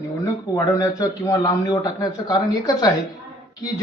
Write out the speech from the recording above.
निवडणूक वाढवण्याचं किंवा लांबणीवर टाकण्याचं कारण एकच आहे की.